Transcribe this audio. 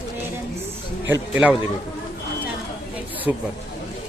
Help ఎలా ఉంది మీకు? సూపర్.